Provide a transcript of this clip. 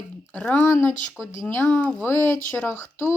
Раночку, дня, вечора, хто.